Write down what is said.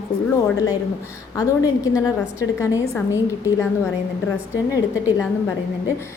Full ഓടലായിരുന്നു. അതുകൊണ്ട് എനിക്ക് ഇന്നലെ റെസ്റ്റ് എടുക്കാനേ സമയം കിട്ടിയില്ല എന്ന് പറയുന്നുണ്ട്. റെസ്റ്റ് തന്നെ എടുത്തിട്ടില്ല എന്നും പറയുന്നുണ്ട്.